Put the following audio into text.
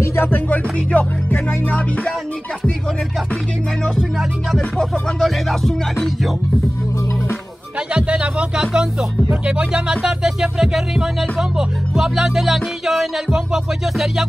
Y ya tengo el brillo, que no hay Navidad ni castigo en el castillo y menos una línea del pozo cuando le das un anillo. Cállate la boca, tonto, porque voy a matarte siempre que rimo en el bombo. Tú hablas del anillo en el bombo, pues yo sería.